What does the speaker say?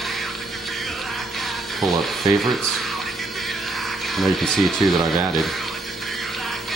Pull up favorites. And there you can see too that I've added.